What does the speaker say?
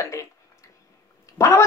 బలవంతుడు.